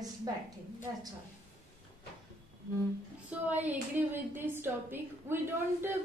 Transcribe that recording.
Bad thing. That's all. So I agree with this topic. We don't